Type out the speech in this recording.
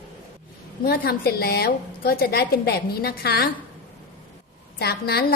เมื่อทำเสร็จแล้วก็จะได้เป็นแบบนี้นะคะ จากนั้น